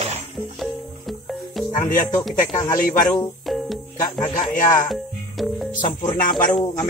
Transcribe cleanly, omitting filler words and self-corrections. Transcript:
Tang diatu kitai ka ngali baru, ka ngaga iya sempurna baru ngambi.